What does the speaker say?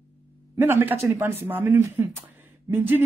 Me na meka kyerɛ nipa no sɛ maame no mengye.